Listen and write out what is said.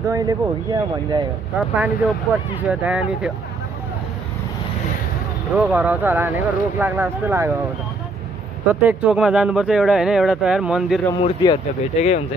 दैले पो हो कि क्या भनिरहेको, तर पानी चाहिँ ओभर चिसो दामी थियो। रोग हराउँछ होला भनेको रोग लाग्ला जस्तो लाग्यो। अब त प्रत्येक चोकमा जानुपर्छ, एउटा होइन एउटा त यार मन्दिर र मूर्तिहरू त भेटेकै हुन्छ।